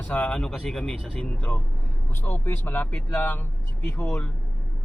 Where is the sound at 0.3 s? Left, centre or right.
Centre.